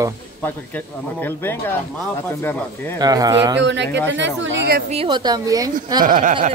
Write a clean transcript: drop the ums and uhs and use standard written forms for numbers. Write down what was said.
Para que cuando que él venga, atenderlo aquí. Ajá. Sí, es que uno hay que tener su ligue fijo también.